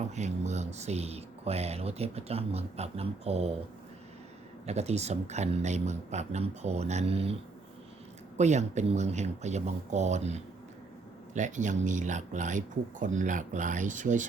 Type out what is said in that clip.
แห่งเมืองสี่แควหรือว่าเทพเจ้าเมืองปากน้ำโพ และก็ที่สำคัญในเมืองปากน้ำโพนั้น ก็ยังเป็นเมืองแห่งพญามังกร และยังมีหลากหลายผู้คนหลากหลายเชื้อ